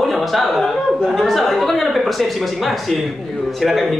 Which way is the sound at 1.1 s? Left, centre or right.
Centre.